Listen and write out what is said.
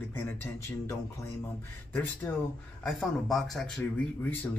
Paying attention, don't claim them. They're still, I found a box actually recently.